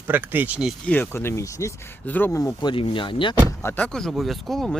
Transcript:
Практичність і економічність, зробимо порівняння, а також обов'язково ми